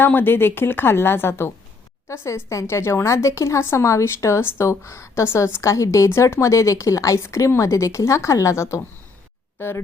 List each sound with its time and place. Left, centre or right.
0.0 s a woman's voice: left